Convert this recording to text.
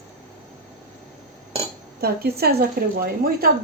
Так, і це закриваємо. І так.